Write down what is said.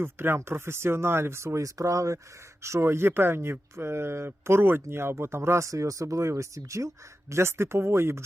Прям професіоналів своєї справи, що є певні породні або там расові особливості бджіл для степової.